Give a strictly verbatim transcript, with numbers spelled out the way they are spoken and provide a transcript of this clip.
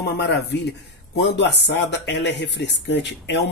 Uma maravilha. Quando assada, ela é refrescante. É uma